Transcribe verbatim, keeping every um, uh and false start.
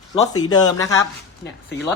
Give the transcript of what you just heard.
รถสีเดิมนะครับ เนี่ยสีรถ